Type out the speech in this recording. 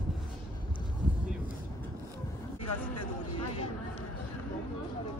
갔을 때도 우리.